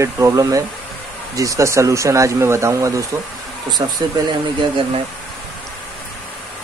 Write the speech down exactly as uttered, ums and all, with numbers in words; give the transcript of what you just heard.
Problem है जिसका solution आज मैं बताऊंगा दोस्तों। तो सबसे पहले हमें क्या करना है,